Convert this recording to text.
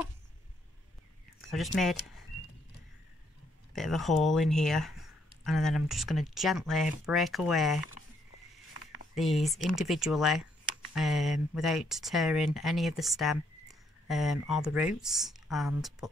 So I just made a bit of a hole in here, and then I'm just going to gently break away these individually without tearing any of the stem or the roots, and put